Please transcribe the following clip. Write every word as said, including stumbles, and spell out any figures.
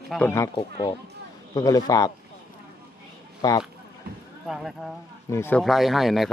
ต้นฮักกกอกเพิ่นก็เลยฝาก ฝาก ฝากเลยครับ มีเซอร์ไพรส์ให้นะครับ